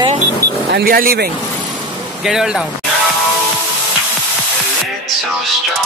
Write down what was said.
And we are leaving. Get all down.